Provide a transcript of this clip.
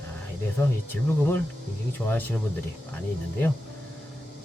이래서 이 질불금을 굉장히 좋아하시는 분들이 많이 있는데요.